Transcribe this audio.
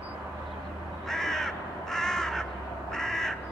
(no speech)